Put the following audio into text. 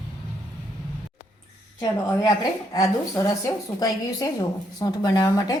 ચલો, હવે આપણે આદુ સરસ એવું સુકાઈ ગયું છે. જો, સૂંઠ બનાવવા માટે.